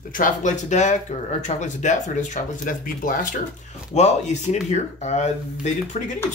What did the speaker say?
The Traffic Lights of Death, or Traffic Lights of Death, or does Traffic Lights of Death beat Blaster? Well, you've seen it here. They did pretty good against